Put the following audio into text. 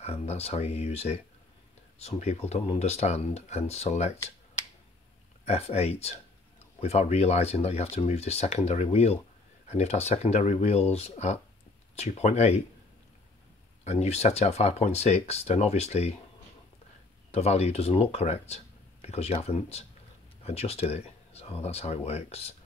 And that's how you use it. Some people don't understand and select F8 without realizing that you have to move the secondary wheel. And if that secondary wheel's at 2.8 and you've set it at 5.6, then obviously the value doesn't look correct because you haven't adjusted it. So that's how it works.